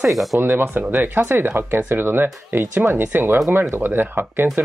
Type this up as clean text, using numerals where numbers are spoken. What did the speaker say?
セイが飛んでますので、キャセイで発券するとね、12,500マイルとかでね、発券する。